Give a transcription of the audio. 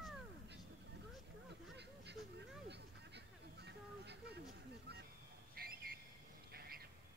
Good girl. That was too nice. That was so pretty.